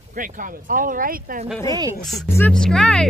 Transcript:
Great comments. All right then, thanks. Subscribe.